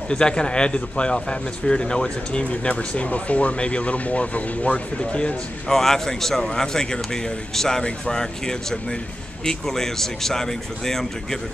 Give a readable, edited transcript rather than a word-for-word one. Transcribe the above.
Does that kind of add to the playoff atmosphere to know it's a team you've never seen before, maybe a little more of a reward for the kids? Oh, I think so. I think it'll be exciting for our kids and equally as exciting for them to get a